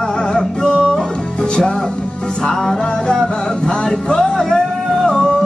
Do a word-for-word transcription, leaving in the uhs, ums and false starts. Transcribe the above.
참 살아가만 할 거예요.